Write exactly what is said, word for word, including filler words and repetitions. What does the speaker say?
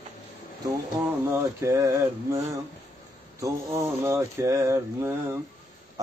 To ona kermim, to ona kermim.